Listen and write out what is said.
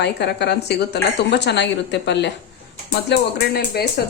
ಬಾಯಿ ಕರ ಕರ ಅಂತ ಸಿಗುತ್ತಲ್ಲ, ತುಂಬ ಚೆನ್ನಾಗಿರುತ್ತೆ ಪಲ್ಯ. ಮೊದಲೇ ಒಗ್ಗರಣೆಯಲ್ಲಿ ಬೇಯಿಸೋದು.